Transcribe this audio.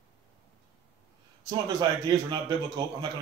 Some of his ideas are not biblical. I'm not going